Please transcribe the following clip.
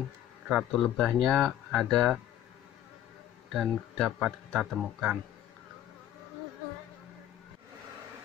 ratu lebahnya ada dan dapat kita temukan.